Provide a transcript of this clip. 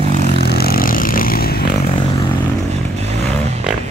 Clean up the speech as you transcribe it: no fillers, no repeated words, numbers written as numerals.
(no speech)